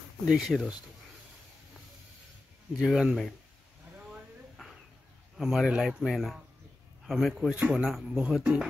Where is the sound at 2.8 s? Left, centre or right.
Centre.